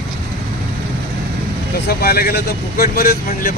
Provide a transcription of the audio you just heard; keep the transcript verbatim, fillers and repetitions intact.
तसं पाहायला गेलं तर फुकटमध्येच म्हणले.